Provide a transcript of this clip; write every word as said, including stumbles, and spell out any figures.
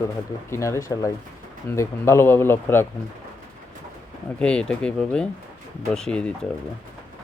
থাকে, কিনারে সেলাই। দেখুন, ভালোভাবে লক্ষ্য রাখুন। ওকে, এটাকে এভাবে বসিয়ে দিতে হবে।